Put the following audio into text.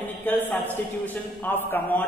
Chemical substitution of commodity.